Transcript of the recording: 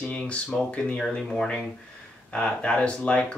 Seeing smoke in the early morning, that is likely.